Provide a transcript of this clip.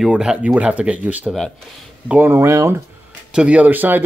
You would have to get used to that. Going around to the other side,